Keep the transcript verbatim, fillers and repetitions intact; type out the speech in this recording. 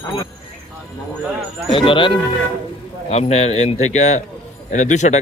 এই ধরেন আপনার এন থেকে এনে দুইশো টাকা।